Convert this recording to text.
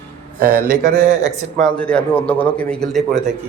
লেকারে এক সেট মাল যদি আমি অন্য কোনো কেমিক্যাল দিয়ে করে থাকি।